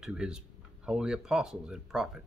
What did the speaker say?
To his holy apostles and prophets.